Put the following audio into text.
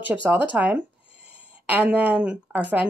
Chips all the time. And then our friend